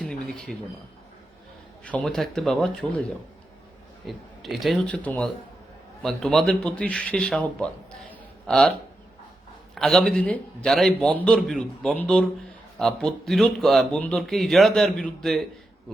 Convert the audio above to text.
ছিনিমিনি খেলো না। সময় থাকতে বাবা চলে যাও। এটাই হচ্ছে তোমার, মানে তোমাদের প্রতি শেষ আহ্বান। আর আগামী দিনে যারা এই বন্দর প্রতিরোধ, বন্দরকে ইজারা দেওয়ার বিরুদ্ধে।